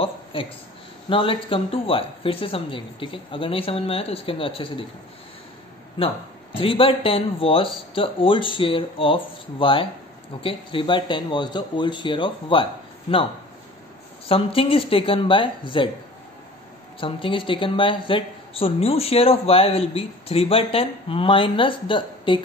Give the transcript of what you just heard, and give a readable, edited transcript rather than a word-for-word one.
Of X. Now let's come to Y, फिर से समझेंगे, ठीक है। अगर नहीं समझ में आया तो इसके अंदर अच्छे से देखना। Now 3/10 was the old share of Y, okay, 3/10 was the old share of Y. Now something is taken by Z, something is taken by Z, so new share of Y will be 3/10 minus the taken.